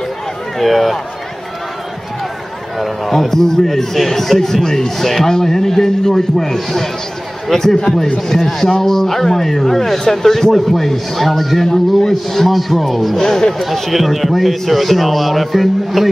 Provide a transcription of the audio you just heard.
Yeah. I don't know. Of Blue Ridge. Sixth place, Kyla Hennigan, Northwest. Fifth place, Tess Sauer, Myers. Fourth place, Alexandra Lewis, Montrose. Third place, Sarah Larkin,